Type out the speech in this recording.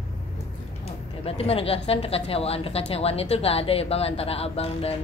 Oke, berarti menegaskan kekecewaan itu nggak ada ya Bang antara Abang dan